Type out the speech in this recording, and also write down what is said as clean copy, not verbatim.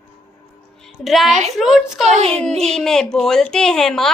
Dry fruits को हिंदी में बोलते हैं।